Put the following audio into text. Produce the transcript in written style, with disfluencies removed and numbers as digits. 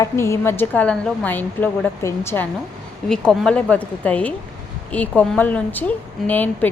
వాటిని ఈ మధ్య కాలంలో మా ఇంట్లో కూడా పెంచాను. ఇవి కొమ్మలే బతుకుతాయి. ఈ కొమ్మల నుంచి నేను.